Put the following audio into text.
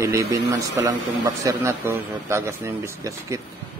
11 months pa lang itong boxer na to, so tagas na yung base gasket.